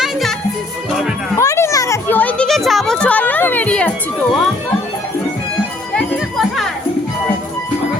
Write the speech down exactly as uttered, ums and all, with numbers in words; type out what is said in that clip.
ওরে না কাকি, ওইদিকে যাবো, চলো। বেরিয়ে যাচ্ছি তো। এদিকে কোথায়?